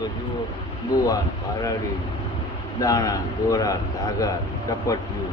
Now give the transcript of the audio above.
જુઓ, બુવા, પારડી, દાણા, દોરા, ધાગા, ટપટિયું.